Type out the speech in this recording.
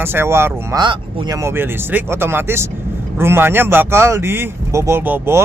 Sewa rumah punya mobil listrik, otomatis rumahnya bakal dibobol-bobol.